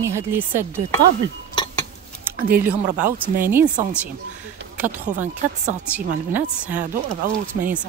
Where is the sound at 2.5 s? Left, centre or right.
Centre.